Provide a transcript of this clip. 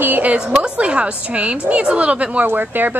He is mostly house trained, needs a little bit more work there, but